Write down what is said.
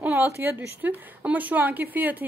16'ya düştü. Ama şu anki fiyatı